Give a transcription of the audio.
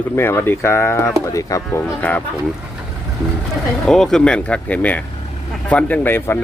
คุณแม่สวัสดีครับสวัสดีครับผมครับผม โอ้คือแม่นคักแท้แม่ ฝันจังใดฝัน